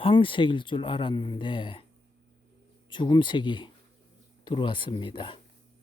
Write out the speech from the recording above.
황색일 줄 알았는데 주금색이 들어왔습니다.